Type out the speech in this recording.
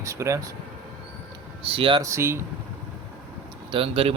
Experience. CRC Telangana.